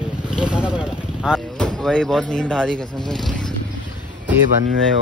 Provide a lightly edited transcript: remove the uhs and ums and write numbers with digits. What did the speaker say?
हाँ भाई बहुत नींद आ रही कसम से। ये बन रहे हो।